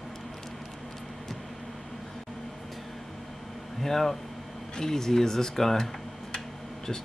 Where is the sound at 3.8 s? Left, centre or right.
Centre.